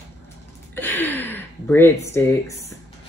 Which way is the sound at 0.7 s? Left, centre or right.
Centre.